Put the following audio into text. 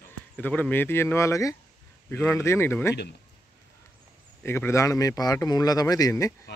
එතකොට මේ තියෙන ඔයාලගේ විකුණන්න තියෙන ඉඩමනේ. ඉඩම. ඒක ප්‍රධාන මේ පාරට මුහුණලා තමයි තියෙන්නේ.